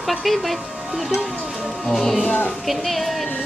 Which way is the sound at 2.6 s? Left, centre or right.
Centre.